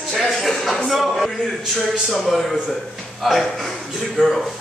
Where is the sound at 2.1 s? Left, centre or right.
Centre.